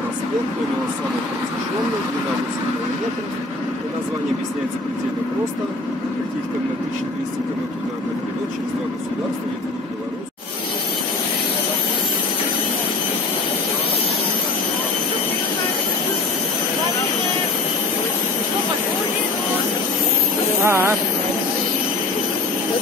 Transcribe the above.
Проспект, он у нас самый протяженный, длина 8 километров. Название объясняется предельно просто. Каких-то на 1200 км туда вперед, через два государства, Литву и Беларусь.